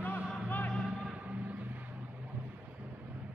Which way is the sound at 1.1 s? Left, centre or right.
Right.